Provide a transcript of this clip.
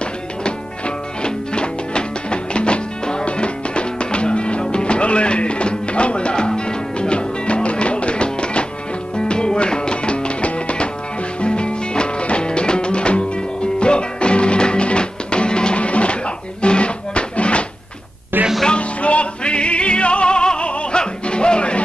Ole, vamos allá. Ole, ole. Muy bueno. Tiembla un frío.